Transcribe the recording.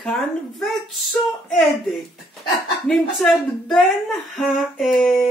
כאן וצועדת. נמצאת בין.